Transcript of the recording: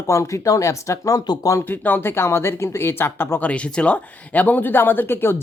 Concrete noun, abstract noun. তো concrete noun থেকে আমাদের কিন্তু এই চারটা প্রকার এসেছিল। এবং যদি আমাদেরকে কেউ